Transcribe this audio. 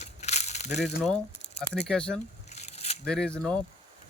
There is no authentication, there is no.